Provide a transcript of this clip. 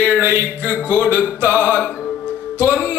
ஏழைக்கு கொடுத்தால்.